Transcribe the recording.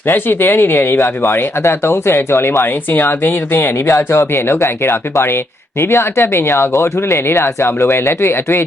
လက်ရှိတဲနေတဲ့နည်းပြဖြစ်ပါတယ်။အသက်30ကျော်လေးမှာတင်စီနီယာအသင်းကြီးတစ်သင်းရဲ့နည်းပြချုပ်အဖြစ်လုပ်ကိုင်ခဲ့တာဖြစ်ပါတယ်။နည်းပြအတတ်ပညာကိုအထူးတလည်လေ့လာစရာမလိုပဲလက်တွေ့အတွေ့